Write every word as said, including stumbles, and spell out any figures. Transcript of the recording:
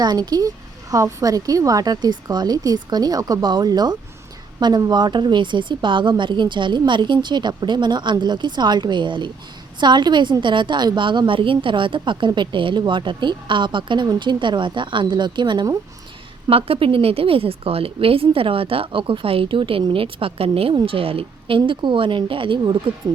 దానికి హాఫ్ వరకు వాటర్ తీసుకోవాలి. తీసుకొని ఒక బౌల్లో మనం వాటర్ వేసేసి బాగా మరిగించాలి. మరిగించేటప్పుడే మనం అందులోకి సాల్ట్ వేయాలి. సాల్ట్ వేసిన తర్వాత అవి బాగా మరిగిన తర్వాత పక్కన పెట్టేయాలి వాటర్ని. ఆ పక్కన ఉంచిన తర్వాత అందులోకి మనము మక్క పిండిని అయితే వేసేసుకోవాలి. వేసిన తర్వాత ఒక five to ten minutes పక్కనే ఉంచేయాలి. ఎందుకు అని అంటే అది ఉడుకుతుంది.